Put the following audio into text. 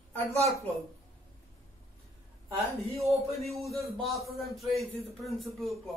Adverb clause. And he often uses buses and trains is the principal clause.